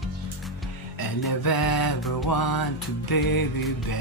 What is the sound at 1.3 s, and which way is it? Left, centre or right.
Music, left.